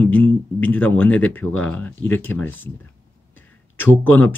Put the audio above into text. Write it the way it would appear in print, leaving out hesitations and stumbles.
민주당 원내대표가 이렇게 말했습니다. 조건 없이.